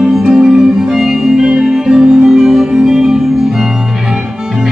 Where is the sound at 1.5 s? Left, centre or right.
Centre.